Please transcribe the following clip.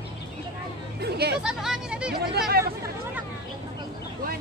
Sige. Tapos ano angin na din?